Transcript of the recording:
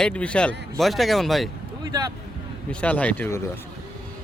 Height বিশাল। বয়সটা কেমন ভাই? বিশাল হাইটের গরু আছে।